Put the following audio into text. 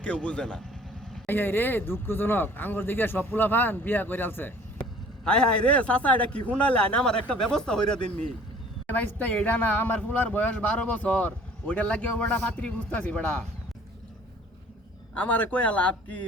কেউ বুঝে না। হাই হাই রে, দুঃখজনক, আঙ্গুর দিকে সব পোলা ফান বিয়া করে আলছে। হাই হাই রে চাচা, এটা কি শুনালে? আমার একটা ব্যবস্থা হইরা দিননি। ভাইস্তা, এটা না, আমার ফুলার বয়স 12 বছর, ওইটার লাগে বেড়া পাত্রী খুঁজতাছি বেড়া। আমারে কইয়া লাভ কি?